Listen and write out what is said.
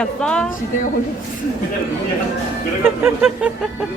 였어? 지대요.